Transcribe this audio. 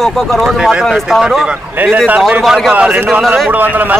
ఒక్కొక్క రోజు మాత్రం ఇస్తారు. ఇది దౌర్భాగ్య పరిస్థితి ఉన్నది.